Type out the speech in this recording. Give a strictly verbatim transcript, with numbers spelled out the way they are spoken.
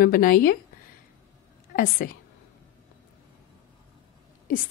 में बनाइए ऐसे इस।